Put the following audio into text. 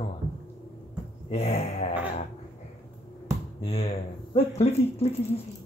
Come on. Yeah. Yeah. Look, clicky, clicky, clicky.